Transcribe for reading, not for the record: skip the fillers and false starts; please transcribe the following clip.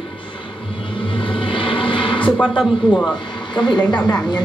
Sự quan tâm của các vị lãnh đạo Đảng, Nhà